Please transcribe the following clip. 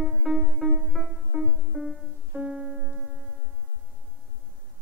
(no speech)